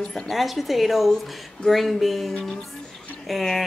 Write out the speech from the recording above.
Some mashed potatoes, green beans, and